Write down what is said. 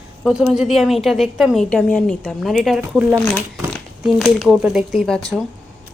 প্রথমে যদি আমি এটা দেখতাম, এইটা আমি আর নিতাম না, আর এটা আর খুললাম না। তিনটের কৌটো দেখতেই পাচ্ছ।